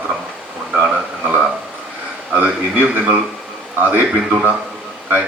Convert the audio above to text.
കൊണ്ടാണ് എന്നുള്ളതാണ്. അത് ഇനിയും നിങ്ങൾ അതേ പിന്തുണ. കഴിഞ്ഞ.